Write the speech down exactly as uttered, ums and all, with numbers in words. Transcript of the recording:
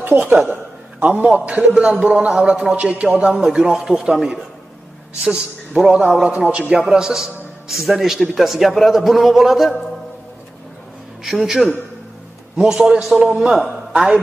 To'xtadi. Ammo tili bilan birovni avratini ochayotgan odamni gunohi to'xtamaydi. Siz birovni avratini ochib gapirasiz, sizdan eshitib bittasi gapiradi, bu nima bo'ladi? Shuning uchun Musa alayhissalomni ayb.